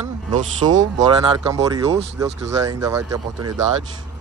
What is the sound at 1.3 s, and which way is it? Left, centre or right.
Speech, centre.